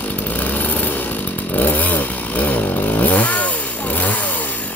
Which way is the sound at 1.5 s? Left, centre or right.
Left.